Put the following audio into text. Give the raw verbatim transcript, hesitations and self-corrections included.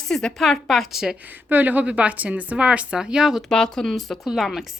Siz de park, bahçe, böyle hobi bahçeniz varsa yahut balkonunuzda kullanmak.